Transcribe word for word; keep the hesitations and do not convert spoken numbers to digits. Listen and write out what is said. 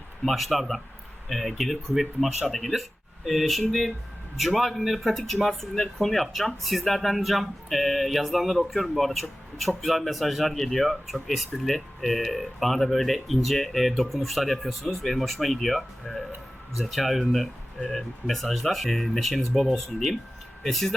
maçlar da e, gelir. Kuvvetli maçlar da gelir. E, şimdi Cuma günleri pratik, cumartesi günleri konu yapacağım. Sizlerden ricam, e, yazılanları okuyorum bu arada. Çok çok güzel mesajlar geliyor. Çok esprili. E, bana da böyle ince e, dokunuşlar yapıyorsunuz. Benim hoşuma gidiyor. E, zeka ürünü e, mesajlar. E, neşeniz bol olsun diyeyim. E, sizler